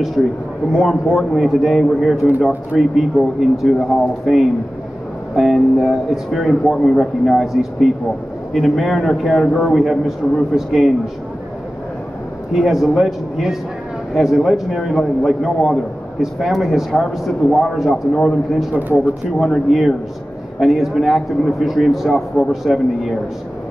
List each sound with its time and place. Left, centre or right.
0.2 s a man's voice: centre
12.5 s a man's voice: centre
18.8 s speech: right
19.4 s a man's voice: centre